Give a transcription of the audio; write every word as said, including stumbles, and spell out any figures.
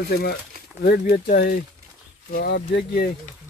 Rate भी अच्छा है। तो आप देखिए।